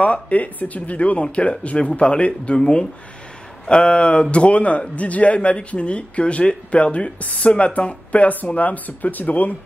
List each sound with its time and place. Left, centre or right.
0.0 s speech: left